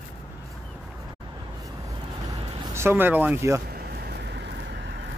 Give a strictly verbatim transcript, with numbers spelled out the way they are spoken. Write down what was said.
Somewhere along here.